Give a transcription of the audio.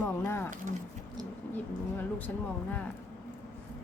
มองหน้า หยิบนี้มาลูกฉันมองหน้า